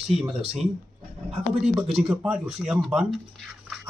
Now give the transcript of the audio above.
Mynta ka sngi ha kaba ïadei bad ka jingkyrpad ïa u CM ban